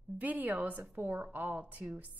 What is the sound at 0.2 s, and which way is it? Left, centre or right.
A woman's voice, right.